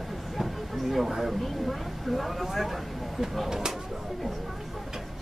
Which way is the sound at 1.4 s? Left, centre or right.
Centre.